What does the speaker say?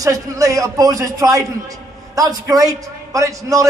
Consistently opposes Trident. That's great, but it's not.